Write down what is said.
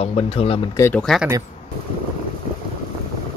Còn bình thường là mình kê chỗ khác anh em.